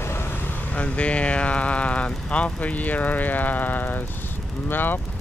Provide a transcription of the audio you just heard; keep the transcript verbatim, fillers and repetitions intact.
And then over here is milk.